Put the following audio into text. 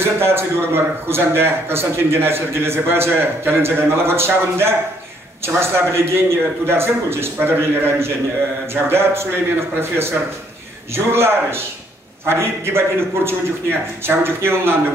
Презентаци турӑмӑр Хусанта, Константин Геннадьевич йӗркелесе пачӗ, тӗлӗнсе каймалла. Вот ҫавӑнта чӑвашла пӗлекен тутарсем пулчӗҫ Патӑрьел районӗнчен, Джавдат Сулейменов профессор, юрларӗҫ. Фарид Гибатдинов пурччӗ ун чухне, ҫавӑн чухне ӑнлантӑм.